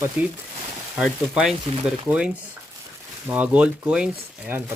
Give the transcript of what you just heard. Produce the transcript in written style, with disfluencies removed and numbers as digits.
Kapatid. Hard to find, silver coins, mga gold coins. Ayan.